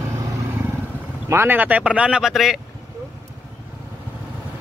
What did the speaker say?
Mana yang katanya perdana, Patri?